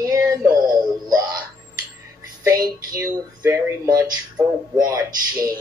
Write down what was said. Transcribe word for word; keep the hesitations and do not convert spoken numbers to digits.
Channel. Thank you very much for watching.